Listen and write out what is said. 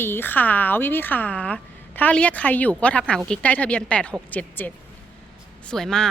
สีขาวพี่พี่ขาถ้าเรียกใครอยู่ก็ทักหากุ๊กกิ๊กได้ทะเบียน 8677 สวยมาก